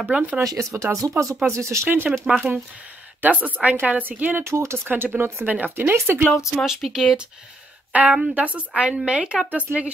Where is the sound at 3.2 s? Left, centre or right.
Right.